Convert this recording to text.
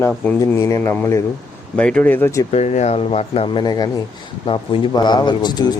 నా పుంజుని నేనే నమ్మలేదు. బయటోడు ఏదో చెప్పాడని వాళ్ళ మాట నమ్మానే కానీ నా పుంజు బాగా వచ్చి చూసి.